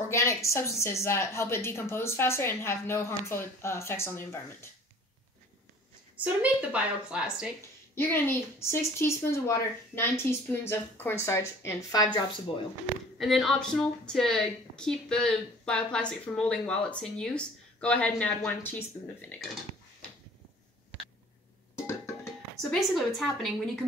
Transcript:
Organic substances that help it decompose faster and have no harmful effects on the environment. So to make the bioplastic, you're going to need 6 teaspoons of water, 9 teaspoons of cornstarch, and 5 drops of oil. And then optional, to keep the bioplastic from molding while it's in use, go ahead and add 1 teaspoon of vinegar. So basically what's happening when you